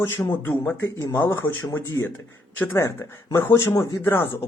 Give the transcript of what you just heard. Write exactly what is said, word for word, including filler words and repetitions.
Хочемо думати і мало хочемо діяти. Четверте, ми хочемо відразу.